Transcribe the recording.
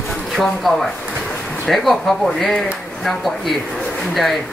Shawm kau ai. Dai gaw hpa baw re, nang kaw i, ndai.